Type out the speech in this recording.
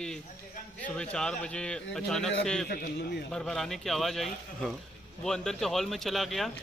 सुबह 4 बजे अचानक से भरभराने की आवाज़ आई। हाँ। वो अंदर के हॉल में चला गया।